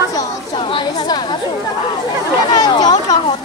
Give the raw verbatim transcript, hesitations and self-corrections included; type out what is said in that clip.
脚掌，你看他脚掌好。